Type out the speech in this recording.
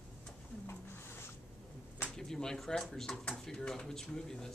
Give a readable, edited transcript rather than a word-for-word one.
I'll give you my crackers if you figure out which movie that's.